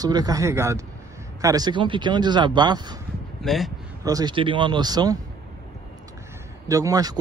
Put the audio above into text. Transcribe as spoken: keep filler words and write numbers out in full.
Sobrecarregado. Cara, esse aqui é um pequeno desabafo, né? Pra vocês terem uma noção de algumas coisas.